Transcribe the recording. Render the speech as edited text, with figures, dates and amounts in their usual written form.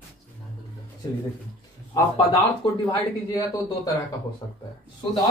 चलिए देखिए, आप पदार्थ को डिवाइड कीजिएगा तो दो तरह का हो सकता है, शुद्ध।